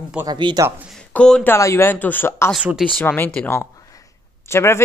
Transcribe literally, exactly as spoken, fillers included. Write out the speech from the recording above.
Un po' capita. Conta la Juventus? Assolutissimamente no. Cioè, preferisco.